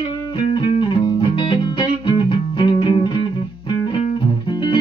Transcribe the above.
(no speech)